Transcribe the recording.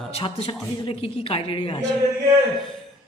ছাত্রছাত্রীদের জন্য কী কী ক্রাইটেরিয়া আছে?